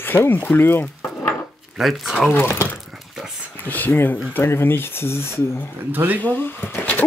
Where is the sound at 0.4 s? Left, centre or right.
Left.